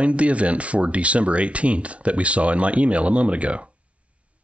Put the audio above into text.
Find the event for December 18th that we saw in my email a moment ago.